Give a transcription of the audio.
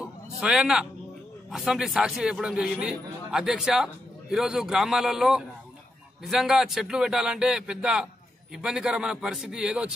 స్వయాన అసెంబ్లీ సాక్షి చెప్పడం జరిగింది. అధ్యక్ష, ఈరోజు గ్రామాలలో నిజంగా చెట్లు పెట్టాలంటే పెద్ద ఇబ్బందికరమైన పరిస్థితి. ఏదో.